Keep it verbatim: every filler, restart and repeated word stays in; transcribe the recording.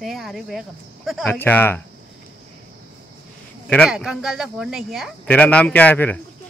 अरे। अच्छा, तेरा कंगल का फोन नहीं है। तेरा नाम क्या है फिर?